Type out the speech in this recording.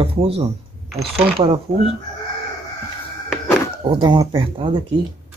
Parafuso, é só um parafuso. Vou dar uma apertada aqui.